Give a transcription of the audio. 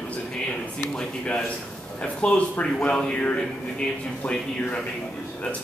Was in hand. It seemed like you guys have closed pretty well here in the games you've played here. I mean, that's